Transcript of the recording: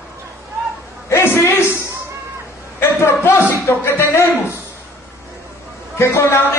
Ese es el propósito que tenemos, que con la